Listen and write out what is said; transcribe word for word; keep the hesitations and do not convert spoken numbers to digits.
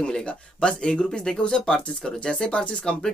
मिलेगा। बस एक रुपीज देके उसे परचेज करो। जैसे परचेज कंप्लीट।